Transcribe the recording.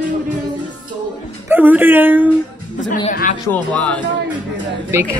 This is an actual vlog. Because.